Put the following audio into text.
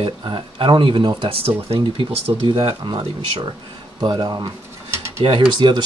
I don't even know if that's still a thing. Do people still do that? I'm not even sure. But yeah, here's the other